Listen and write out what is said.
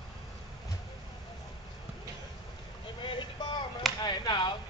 Hey man, hit the ball, man. Hey, no.